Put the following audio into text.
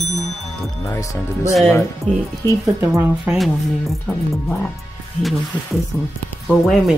Look nice under this light. He put the wrong frame on there. I told him the black. He gonna put this one. But wait a minute.